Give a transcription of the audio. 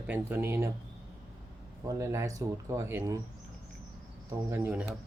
เป็นตัวนี้นะครับ เพราะหลายๆสูตรก็เห็น ตรงกันอยู่นะครับ